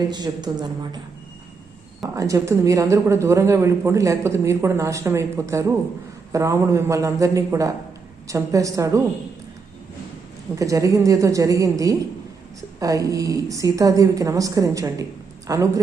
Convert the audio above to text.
చెప్తుంది అనమాట అని చెప్తుంది. మీరందరూ కూడా దూరంగా వెళ్ళిపోండి, లేకపోతే మీరు కూడా నాశనం అయిపోతారు. రాముడు మిమ్మల్ని అందరినీ కూడా చంపేస్తాడు. ఇంకా జరిగింది ఏదో జరిగింది. ఈ సీతాదేవికి నమస్కరించండి, అనుగ్రహించండి.